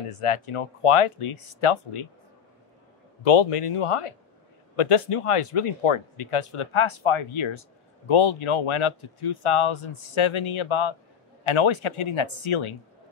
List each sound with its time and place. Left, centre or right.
0.1 s speech: left
3.3 s speech: left